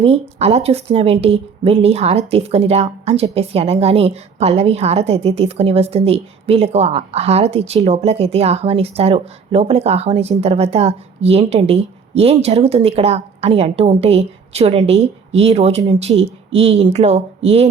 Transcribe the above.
అలా చూస్తున్నావేంటి, వెళ్ళి హారతి తీసుకునిరా అని చెప్పేసి అనగానే పల్లవి హారతి అయితే తీసుకుని వస్తుంది. వీళ్ళకు హారతి ఇచ్చి లోపలికైతే ఆహ్వానిస్తారు. లోపలికి ఆహ్వానించిన తర్వాత ఏంటండి ఏం జరుగుతుంది ఇక్కడ అని అంటూ ఉంటే, చూడండి ఈ రోజు నుంచి ఈ ఇంట్లో ఏ